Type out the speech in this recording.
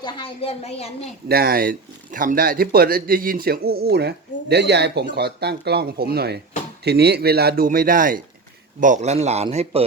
จะให้เลื่อนไหมยันนี่ ได้ทำได้ที่เปิดได้ยินเสียงอู้อู้นะ เดี๋ยวยายผมขอตั้งกล้องผมหน่อย ทีนี้เวลาดูไม่ได้ บอกหลานๆให้เปิด